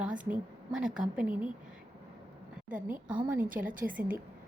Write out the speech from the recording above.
రాజ్ని మన కంపెనీని అందరినీ అవమానించేలా చేసింది.